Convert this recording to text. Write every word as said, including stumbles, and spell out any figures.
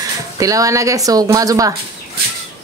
Tilawan na guys, so mazo ba?